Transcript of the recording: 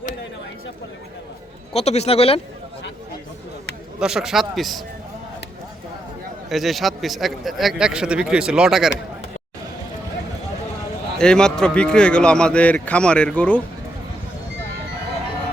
কত পিস না কইলেন দর্শক? 7 পিস। এই যে 7 পিস একসাথে বিক্রি হয়েছে লট আকারে। এইমাত্র বিক্রি হয়ে গেল আমাদের খামারের গরু।